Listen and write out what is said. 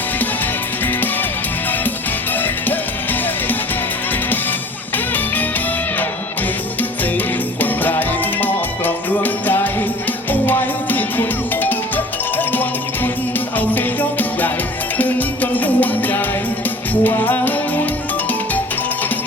คุณซึ้งกว่าใครมอบกล่องดวงใจเอาไว้ที่คุณ หวังคุณเอาเสียยกใหญ่หึงจนหัวใจ ว้าวุ่น